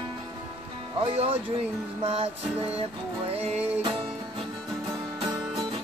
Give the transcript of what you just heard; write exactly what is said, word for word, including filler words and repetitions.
Or your dreams might slip away.